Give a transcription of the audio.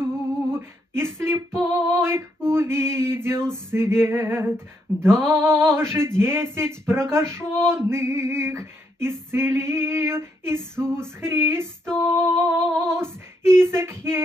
И слепой увидел свет, даже 10 прокаженных исцелил Иисус Христос. И Закхей.